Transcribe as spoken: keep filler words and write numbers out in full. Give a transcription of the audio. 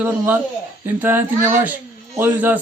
Var. İnternetim yavaş. O yüzden.